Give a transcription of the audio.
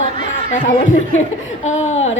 มากนะคะวันนี้เออ